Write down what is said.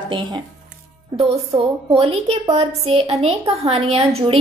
हैं। दोस्तों, होली के पर्व से अनेक कहानियां जुड़ी।